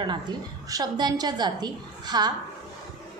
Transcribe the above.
शब्दांच्या जाती हा.